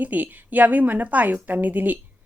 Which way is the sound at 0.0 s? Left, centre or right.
Right.